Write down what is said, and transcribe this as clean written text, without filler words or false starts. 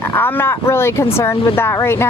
I'm not really concerned with that right now.